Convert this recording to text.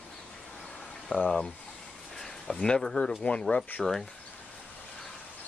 I've never heard of one rupturing.